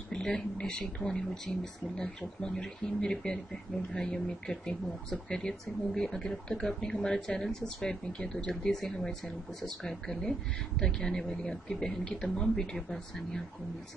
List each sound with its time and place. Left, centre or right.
0.1 s a sound: centre
0.7 s speech: left
1.0 s speech: centre